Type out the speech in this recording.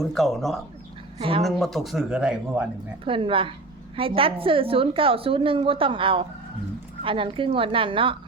09เนาะ01มาตกซื้อก็ได้เมื่อวานนี้แม่ เพิ่นว่า ให้ตัดซื้อ09 01บ่ต้องเอา อืม อันนั้นคืองวดนั้นเนาะ